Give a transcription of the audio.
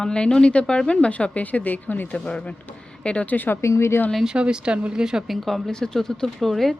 অনলাইনেও নিতে পারবেন বা শপে এসে দেখেও নিতে পারবেন। এটা হচ্ছে shopping BD online shop, Eastern Mallika shopping কমপ্লেক্সের চতুর্থ ফ্লোরে।